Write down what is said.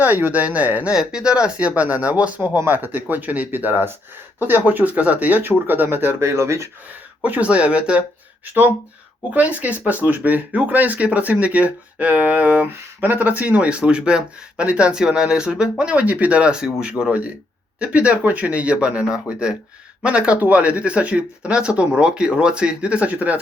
Людей, не, підарас єбана, на 8 марта, ти кончений підарас. Тут я хочу сказати, я Чурка Дмитро Бейлович, хочу заявити, що українські спецслужби і українські працівники пенітенціональної служби, пенітенціональної служби, вони одні підараси в Ужгороді. Ти підар кончений єбане нахуй ти. Мене катували у 2013 році, 2013.